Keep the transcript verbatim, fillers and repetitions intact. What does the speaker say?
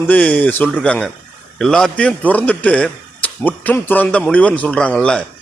வந்து சொல்லிருக்காங்க. எல்லாத்தையும் துறந்துட்டு முற்றும் துறந்த முனிவர்னு சொல்கிறாங்கல்ல.